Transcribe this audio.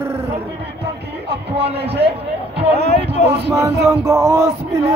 Ousmane Sonko 11 millions.